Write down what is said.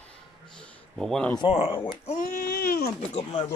But when I'm far away, I pick up my.